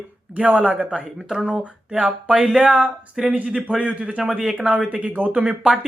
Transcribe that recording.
घ्यावा लागत आहे. मित्रांनो, त्या पहिल्या श्रेणीची जी फळी होती त्याच्यामध्ये एक नाव येते की गौतमी पाटील.